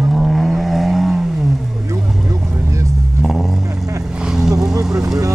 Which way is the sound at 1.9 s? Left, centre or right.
Right.